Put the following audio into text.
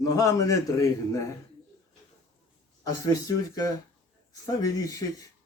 Ногами не дригне. А свистюлька ставилищить.